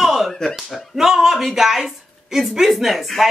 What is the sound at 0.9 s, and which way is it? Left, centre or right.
Speech, centre.